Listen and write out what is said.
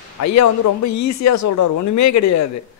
ஐயா வந்து ரொம்ப ஈஸியாக சொல்கிறார், ஒன்றுமே கிடையாது.